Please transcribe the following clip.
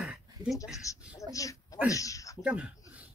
99, 100.